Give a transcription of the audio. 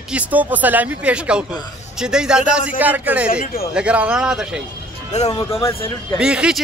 کیستو په سلامي پیش کوو چې دی دا داسې کار کړی دی. لږ را رڼا ته شئ. دا مکمل سلوټ کوي. بیخي.